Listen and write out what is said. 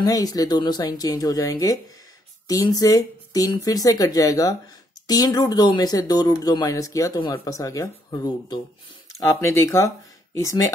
है, इसलिए दोनों साइन चेंज हो जाएंगे। 3 से 3 फिर से कट जाएगा, 3 √2 में से 2 √2 माइनस किया तो हमारे पास आ गया √2। आपने देखा इसमें।